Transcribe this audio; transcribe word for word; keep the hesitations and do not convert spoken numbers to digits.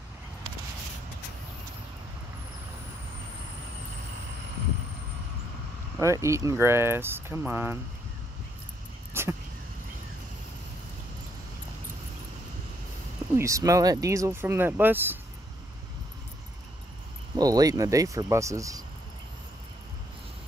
Uh, eating grass, come on. Ooh, you smell that diesel from that bus? A little late in the day for buses.